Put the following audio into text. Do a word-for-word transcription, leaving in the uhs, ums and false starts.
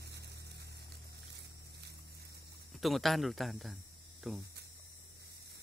Tunggu, tahan dulu, tahan, tahan. Tunggu.